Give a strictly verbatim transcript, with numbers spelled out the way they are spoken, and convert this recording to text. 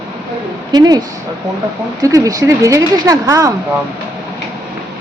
কিনিস? আর কোনটা কোন? তুই কি বৃষ্টিতে ভিজে গেছিস না ঘাম? ঘাম।